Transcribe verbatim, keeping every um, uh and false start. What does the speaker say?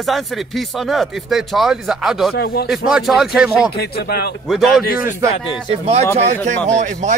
Answered it, peace on earth. If their child is an adult, So what's wrong with if my child came home, kids about with all due respect, if my child came home, if my